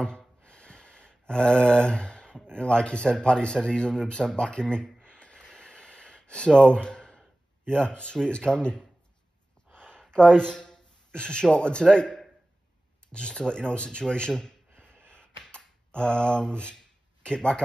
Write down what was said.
Like he said, Paddy said he's 100% backing me. So, yeah, sweet as candy. Guys, just a short one today. Just to let you know the situation. Just kick back.